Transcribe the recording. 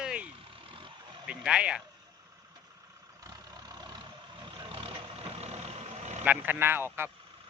ย ดิ่งได้อะ ดันคันนาออกครับ